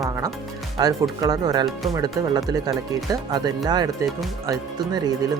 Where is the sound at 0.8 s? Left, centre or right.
Centre.